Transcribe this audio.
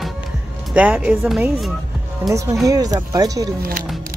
That is amazing. And this one here is a budgeting one.